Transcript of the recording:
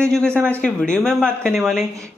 Education. आज के video में हम बात करने वाले हैं।